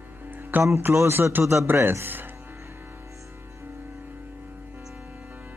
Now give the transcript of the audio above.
Come closer to the breath.